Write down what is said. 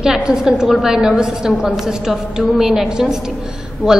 Actions controlled by nervous system consist of two main actions.